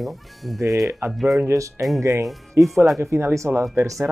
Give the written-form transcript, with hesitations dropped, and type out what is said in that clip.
De Avengers Endgame y fue la que finalizó la tercera